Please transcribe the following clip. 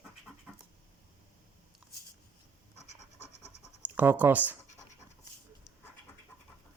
Kokos.